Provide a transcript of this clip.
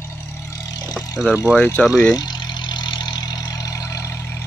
इधर बुआई चालू है।